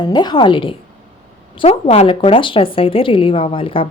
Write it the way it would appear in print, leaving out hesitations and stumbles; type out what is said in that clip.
Sunday holiday. So వాళ్ళకు కూడా stress అయితే రిలీవ్ అవ్వాలి కాబట్టి.